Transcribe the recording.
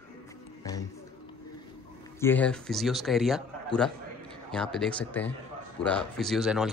And ये है physios का एरिया पूरा, यहाँ पे देख सकते हैं पूरा physios and all.